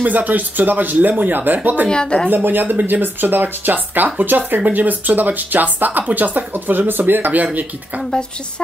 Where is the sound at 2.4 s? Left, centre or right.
Right.